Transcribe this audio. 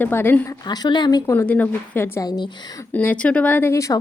পারেন। আসলে আমি কোনোদিনও বুক ফেয়ার যাইনি। ছোটোবেলা থেকেই সব।